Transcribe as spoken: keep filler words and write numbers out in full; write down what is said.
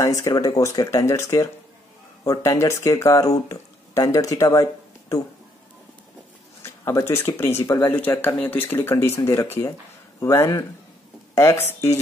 Sine square बटे cos square tangent square, और tangent square का root tangent theta by two. अब बच्चों इसकी principal value check करनी है तो इसके लिए कंडीशन दे रखी है, when x is.